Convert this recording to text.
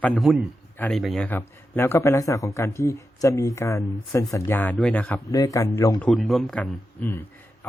ปันหุ้นอะไรแบบนี้ครับ แล้วก็เป็นลักษณะของการที่จะมีการเซ็นสัญญาด้วยนะครับ ด้วยการลงทุนร่วมกัน